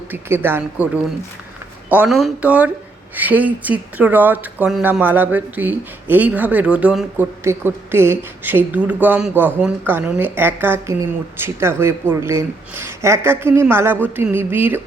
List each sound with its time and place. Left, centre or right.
0.1 s speech: centre
1.9 s speech: centre